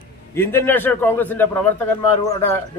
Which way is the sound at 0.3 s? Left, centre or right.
Centre.